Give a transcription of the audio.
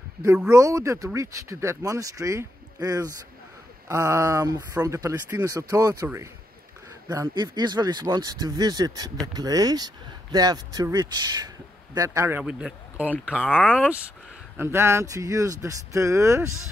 The road that reached to that monastery is from the Palestinian Authority. Then if Israelis want to visit the place, they have to reach that area with their own cars and then to use the stairs.